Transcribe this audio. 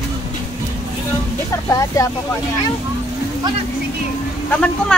Ini serba ada pokoknya. Temenku.